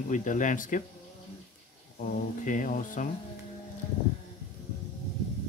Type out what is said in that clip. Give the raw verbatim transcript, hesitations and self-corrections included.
With the landscape. Okay, awesome.